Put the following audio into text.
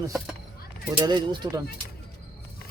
उद्या लयच ऊस तुटन.